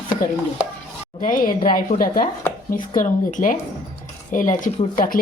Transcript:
करून घेऊ. काय हे ड्रायफ्रूट आता मिक्स करून घेतले, एलाची फ्रूट टाकले.